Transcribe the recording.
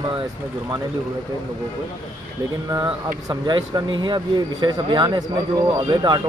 इसमें जुर्माने भी हुए थे इन लोगों को, लेकिन अब समझाइश करनी है। अब ये विशेष अभियान है, इसमें जो अवैध ऑटो।